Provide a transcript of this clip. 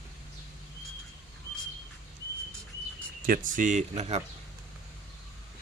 74นะครับ